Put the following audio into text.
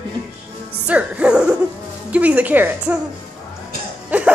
Sir, give me the carrot.